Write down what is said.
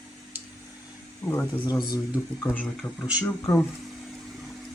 Давайте зразу йду покажу, яка прошивка.